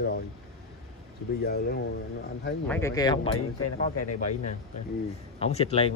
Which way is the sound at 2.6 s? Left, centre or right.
Centre.